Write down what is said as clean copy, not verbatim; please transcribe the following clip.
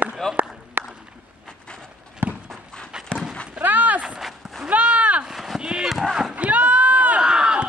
Jo. Raz, dva, jo!